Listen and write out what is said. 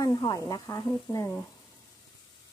มันหอยนะคะนิดนึง